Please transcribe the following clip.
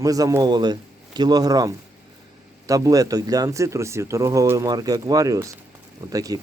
Ми замовили кілограм таблеток для анцитрусів торгової марки Aquarius. Отакі.